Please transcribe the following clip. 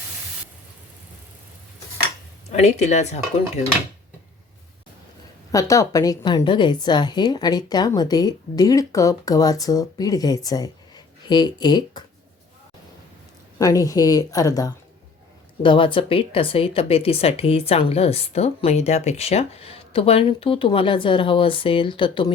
आणि तिला झाकून ठेवूया. आता आपण एक भांडं घ्यायचं आहे आणि त्यामध्ये 1.5 कप गव्हाचं पीठ घ्यायचं आहे. हे एक आणि हे अर्धा. गव्हाचं पीठ तसंही तब्येतीसाठी चांगलं असतं मैद्यापेक्षा, परंतु तुम्हाला जर हवं असेल तर तुम्ही.